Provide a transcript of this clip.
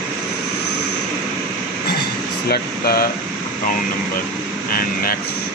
Select the account number and next.